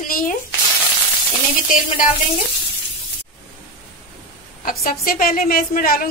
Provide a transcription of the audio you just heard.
नहीं है, इन्हें भी तेल में डाल देंगे। अब सबसे पहले मैं इसमें डालूंगी।